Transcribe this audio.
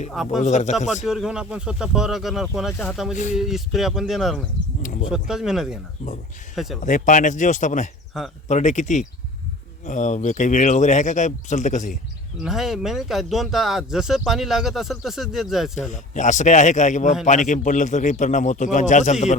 रोजगाराचा आपण स्वतः खर्च. पाठीवर घेऊन आपण स्वतः फवारा करणार, कोणाच्या हातामध्ये स्प्रे आपण देणार नाही. स्वतःच मेहनत घेणार ह्याच्यावर. आता हे पाण्याचं जे व्यवस्थापन आहे, पर डे किती काही वेळ वगैरे आहे का, काय चालतं कसं हे? नाही, म्हणजे काय 2 तास जसं पाणी लागत असेल तसंच देत जायचं ह्याला. असं काही आहे का की बाबा नाही, पाणी कमी पडलं तर काही परिणाम होतो किंवा जास्त झालं तर?